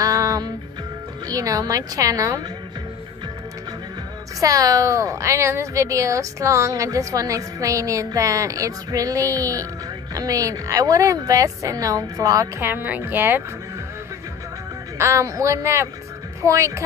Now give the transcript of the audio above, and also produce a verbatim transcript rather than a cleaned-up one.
Um, you know, my channel. So, I know this video is long. I just want to explain it that it's really, I mean, I wouldn't invest in no vlog camera yet. Um, when that point comes,